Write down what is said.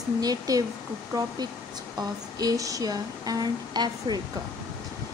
Native to tropics of Asia and Africa.